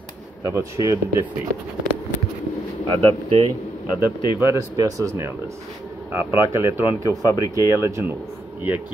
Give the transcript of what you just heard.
Estava cheia de defeito. Adaptei várias peças nelas. A placa eletrônica eu fabriquei ela de novo. E aqui.